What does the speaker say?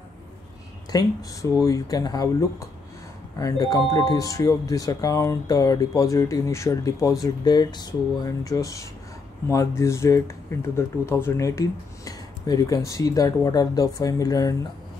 thing, so you can have a look and the complete history of this account, deposit, initial deposit date. So I'm just mark this date into the 2018, where you can see that what are the 5 million.